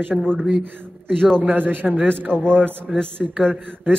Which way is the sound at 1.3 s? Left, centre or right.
Right.